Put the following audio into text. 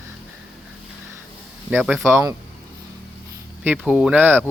เดี๋ยวไปฟ้องพี่ภูเนอะ